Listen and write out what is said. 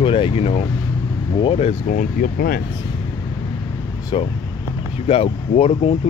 That, you know, water is going to your plants. So if you got water going through